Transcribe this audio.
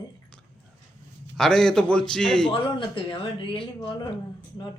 আরে এ তো বলছি। আরে বলো না তুমি, আমার রিয়েলি বলো না, নট.